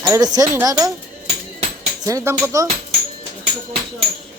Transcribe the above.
আর এটা শ্রেণী না? এটা শ্রেণীর দাম কত? 150।